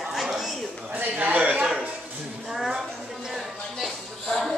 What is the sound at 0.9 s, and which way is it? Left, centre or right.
Speech, right.